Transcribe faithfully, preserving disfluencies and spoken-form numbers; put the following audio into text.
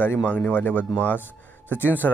मांगने वाले बदमाश सचिन।